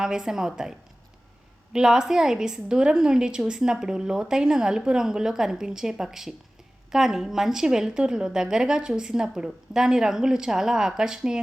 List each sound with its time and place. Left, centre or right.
0.0 s a woman's voice: centre